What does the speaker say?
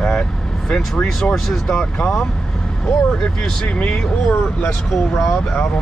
at finchresources.com, or if you see me or Less Cool Rob out on